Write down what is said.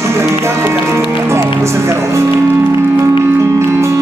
Bianco, questo è il garofano.